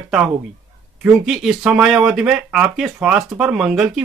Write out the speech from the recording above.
होगी, क्योंकि इस समय अवधि में आपके स्वास्थ्य पर मंगल की।